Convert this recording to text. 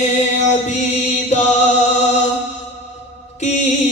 अबीदा की।